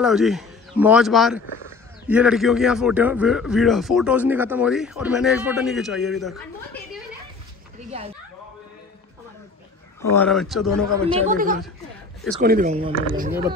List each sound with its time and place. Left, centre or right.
0.0 s a man's voice: centre
10.1 s a man's voice: centre
11.1 s speech: right